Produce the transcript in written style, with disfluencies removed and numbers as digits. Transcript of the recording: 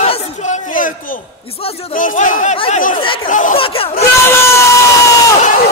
To je to! Izlazi odavde! Ajde, njega! Noga! Bravo!